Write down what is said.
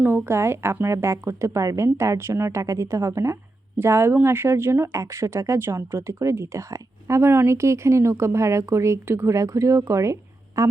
নৌকায় আপনারা ব্যাক করতে পারবেন, তার জন্য টাকা দিতে হবে না। যাওয়া এবং আসার জন্য 100 টাকা জন প্রতি করে দিতে হয়। আবার অনেকে এখানে নৌকা ভাড়া করে একটু ঘোরাঘুরিও করে।